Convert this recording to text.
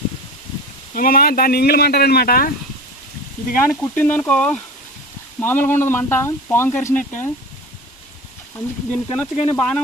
ఏమమ్మా దాన్ని ఇంగిలమంటారనమాట. ఇది కానీ కుట్టిందనుకో మామూలుగా ఉండదు మంట, పాము కరిచినట్టే. అందుకే దీన్ని తినొచ్చు కానీ బాగానే.